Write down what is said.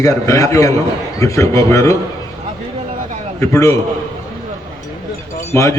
గారు జ్ఞాపికను అశోక్ బాబు గారు. ఇప్పుడు మాజీ.